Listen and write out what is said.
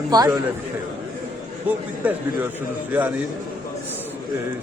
Var. Öyle bir şey yok. Bu bitmez biliyorsunuz. Yani.